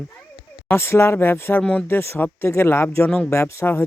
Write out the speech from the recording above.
মশলার ব্যবসার মধ্যে সবথেকে লাভজনক ব্যবসা।